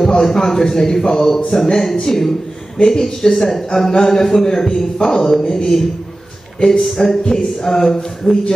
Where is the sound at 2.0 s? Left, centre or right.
Centre.